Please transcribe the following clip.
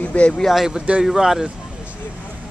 Baby, we out here for Dirty Riders.